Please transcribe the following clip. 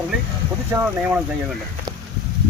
பொதுச் செயலாளர் நியமனம் செய்ய வேண்டும்.